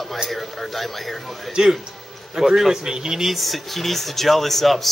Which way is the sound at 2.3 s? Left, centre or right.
Centre.